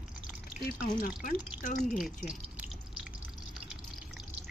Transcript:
ते पाहून आपण तळून घ्यायचे आहे.